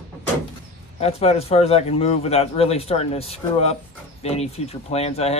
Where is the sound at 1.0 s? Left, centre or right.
Left.